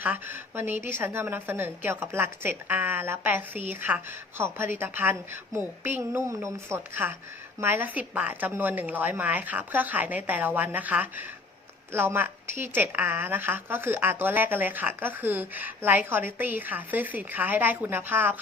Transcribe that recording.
คะวันนี้ดิฉันจะมานำเสนอเกี่ยวกับหลัก 7R และ 8C ค่ะ ของผลิตภัณฑ์หมูปิ้งนุ่มนมสดค่ะ ไม้ละ 10 บาทจำนวน 100 ไม้ค่ะ เพื่อขายในแต่ละวันนะคะ เรามาที่ 7R นะคะ ก็คือ R ตัวแรกกันเลยค่ะ ก็คือ Right Quality ค่ะ ซื้อสินค้าให้ได้คุณภาพ